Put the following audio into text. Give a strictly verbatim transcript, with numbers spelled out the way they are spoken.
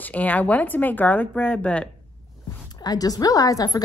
And I wanted to make garlic bread, but I just realized I forgot.